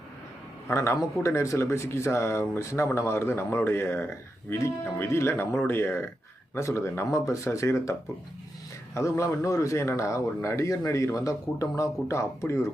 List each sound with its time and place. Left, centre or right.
0.7 s speech: left
9.0 s speech: left